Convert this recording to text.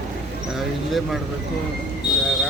ಇಲ್ಲೇ ಮಾಡಬೇಕು.